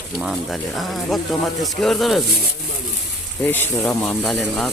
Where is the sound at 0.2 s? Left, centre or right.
Centre.